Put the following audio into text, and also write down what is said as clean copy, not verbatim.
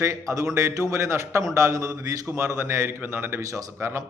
അതുകൊണ്ട് ഏറ്റവും വലിയ നഷ്ടമുണ്ടാകുന്നത് നിതീഷ് കുമാർ തന്നെയായിരിക്കും എന്നാണ് എന്റെ വിശ്വാസം. കാരണം